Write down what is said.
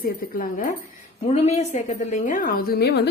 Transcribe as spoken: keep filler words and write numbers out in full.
சேர்த்துக்கலாங்க. முழுமையாக சேர்க்கறது இல்லைங்க, அதுவுமே வந்து.